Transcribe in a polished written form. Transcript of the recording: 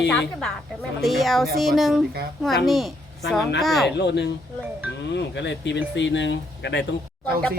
30 บาทแต่แม่ ตีเอา41งวดนี้ สั่งน้ำหนัก 29 เลยโลนึง แม่ ก็เลยตีเป็น41ก็ได้ตรง ก่อนจะ